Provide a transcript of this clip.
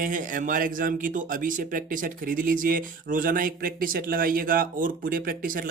हैं MR exam की, तो अभी से प्रैक्टिस सेट खरीद लीजिए। रोजाना एक प्रैक्टिस सेट लगाइएगा और पूरे प्रैक्टिस सेट।